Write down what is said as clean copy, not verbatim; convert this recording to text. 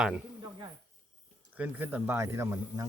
าน ขึ้นตอนบ่ายที่เรามานั่ง